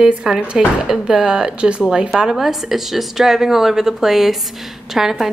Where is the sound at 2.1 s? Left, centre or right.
Centre.